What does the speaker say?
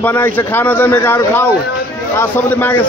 बनाएको छ खाना जमेकाहरू खाऊ। सबले मागे।